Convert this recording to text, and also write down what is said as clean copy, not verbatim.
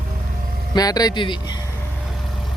Matter అయితే ఇది.